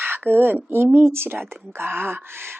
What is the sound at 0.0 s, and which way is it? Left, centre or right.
Speech, right.